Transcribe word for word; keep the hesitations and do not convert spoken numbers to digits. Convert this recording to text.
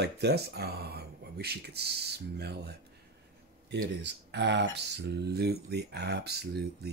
Like this. Oh, I wish you could smell it. It is absolutely, absolutely.